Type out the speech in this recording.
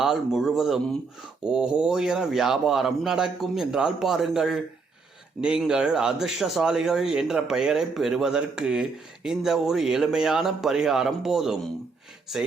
நாள் முழுவதும் ஓஹோ என வியாபாரம் நடக்கும் என்றால் பாருங்கள். நீங்கள் அதிர்ஷ்டசாலிகள் என்ற பெயரை பெறுவதற்கு இந்த ஒரு எளிமையான பரிகாரம் போதும்.